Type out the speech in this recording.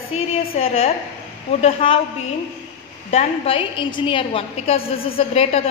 Serious error would have been done by engineer 1, because this is a greater than.